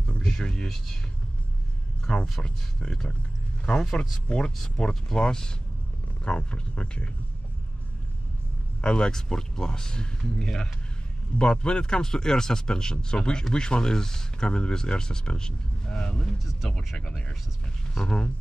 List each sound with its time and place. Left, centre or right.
0.4 s speech: centre
2.1 s speech: centre
3.8 s speech: centre
4.8 s speech: centre
8.8 s speech: centre